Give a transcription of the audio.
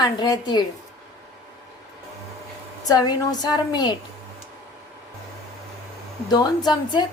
पांढरे तीळ, चवीनुसार मीठ, 2 चमचे.